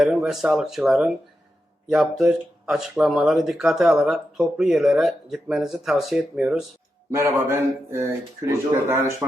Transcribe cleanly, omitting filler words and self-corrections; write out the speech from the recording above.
Ve sağlıkçıların yaptığı açıklamaları dikkate alarak toplu yerlere gitmenizi tavsiye etmiyoruz. Merhaba, ben Kürecikler Dayanışma.